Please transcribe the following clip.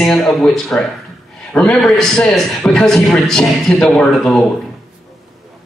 Sin of witchcraft. Remember, it says because he rejected the word of the Lord.